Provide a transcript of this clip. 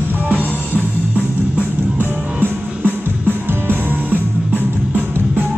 (no speech)